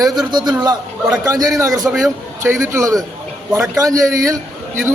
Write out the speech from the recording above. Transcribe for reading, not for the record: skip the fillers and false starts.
നേതൃത്വത്തിലുള്ള വടക്കാഞ്ചേരി നഗരസഭയും ചെയ്തിട്ടുള്ളത്. വടക്കാഞ്ചേരിയിൽ.